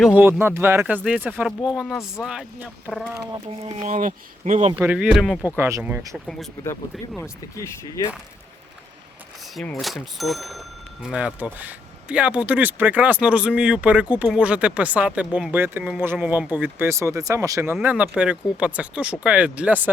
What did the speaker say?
Нього одна дверка, здається, фарбована, задня, права, по-моєму, але ми вам перевіримо, покажемо. Якщо комусь буде потрібно, ось такі ще є. 7800 нето. Я повторюсь, прекрасно розумію, перекупи можете писати, бомбити, ми можемо вам повідписувати. Ця машина не на перекупа, це хто шукає для себе.